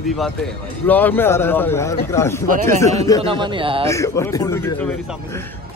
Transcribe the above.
बातें हैं भाई। ब्लॉग में आ रहा है यार विक्रांत। अरे तो ना मन यार। फोटो खींचो मेरे सामने।